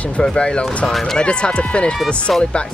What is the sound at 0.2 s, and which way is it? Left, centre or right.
Speech, centre.